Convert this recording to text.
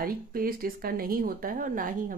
बारीक पेस्ट इसका नहीं होता है और ना ही हम।